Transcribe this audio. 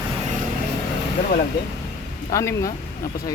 Dalawa lang din. Anim nga. Napasay.